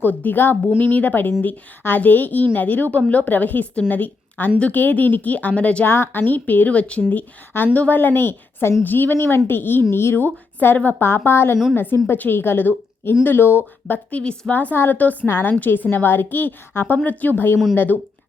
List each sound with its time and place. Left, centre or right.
0.0 s a woman's voice: left
5.9 s a woman's voice: left